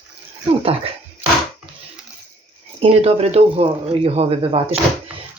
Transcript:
Ну так. І недобре довго його вибивати, щоб